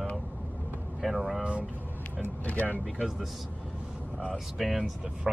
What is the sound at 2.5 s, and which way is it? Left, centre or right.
Speech, left.